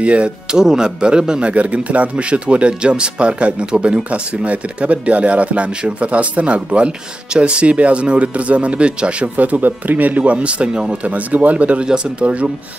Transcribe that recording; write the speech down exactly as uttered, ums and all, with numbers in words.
ጥሩ ነበር። ነገር ግን ትላንት ምሽት ወደ ጀምስ ፓርክ አቅንቶ በኒውካስል ዩናይትድ ከበድ ያለ አራት ለአንድ ሽንፈት አስተናግዷል። ቸልሲ በያዝነው የውድድር ዘመን ብቻ ሽንፈቱ በፕሪሚየር ሊጉ አምስተኛ ሆኖ ተመዝግቧል። በደረጃ ሰንጠረዡም